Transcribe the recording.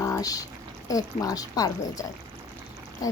মাস, এক মাস পার হয়ে যায়। তাই।